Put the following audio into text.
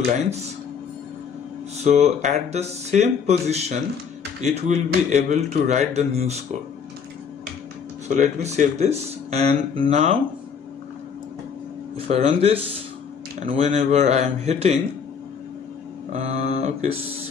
Lines. So at the same position it will be able to write the new score. So let me save this, and now if I run this, and whenever I am hitting, okay,